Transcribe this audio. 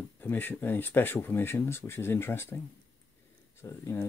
permission, any special permissions, which is interesting. So, you know,